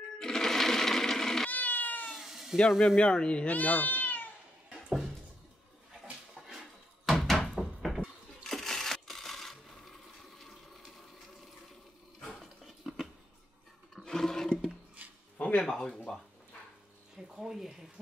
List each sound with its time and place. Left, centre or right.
0.2 s music: centre
1.5 s cat: left
2.0 s cat: centre
3.0 s speech: centre
3.4 s cat: left
4.8 s a sound: centre
7.1 s door: centre
8.5 s coin: centre
12.4 s a sound: centre
14.0 s roar: centre
15.3 s a sound: left
15.6 s a sound: centre
17.3 s speech: centre